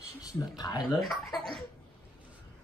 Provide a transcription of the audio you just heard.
She's not Tyler.